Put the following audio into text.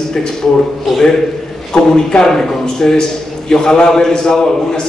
CITEX por poder comunicarme con ustedes y ojalá haberles dado algunas